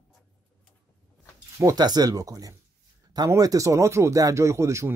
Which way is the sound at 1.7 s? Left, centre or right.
Right.